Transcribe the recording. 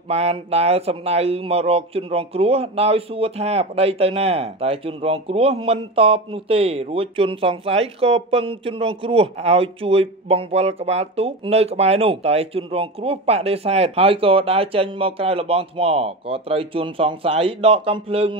បានដើរសម្ដៅមករកជនរងគ្រោះដោយសួរថាប្តីទៅណា តែជនរងគ្រោះមិនតបនោះទេ។ រួចជនសង្ស័យក៏ពឹងជនរងគ្រោះឲ្យជួយបង្វិលក្បាលទូកនៅក្បែរនោះ តែជនរងគ្រោះបដិសេធ ហើយក៏ដើរចេញមកក្រៅរបងថ្ម ក៏ត្រូវជនសង្ស័យដកកាំភ្លើង។